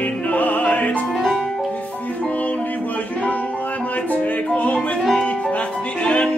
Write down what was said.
Night. If it only were you, I might take home with me at the end.